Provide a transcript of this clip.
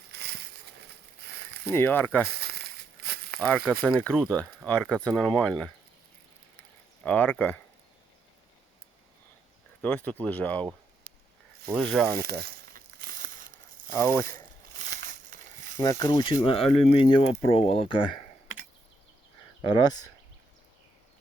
Ні, арка. Арка — це не круто, арка — це нормально. Арка. Хтось тут лежав. Лежанка. А ось накручена алюмінієва проволока. Раз.